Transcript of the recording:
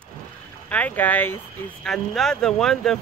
Hi guys, it's another wonderful.